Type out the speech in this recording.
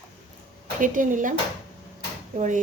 ফেটে নিলাম। এবার।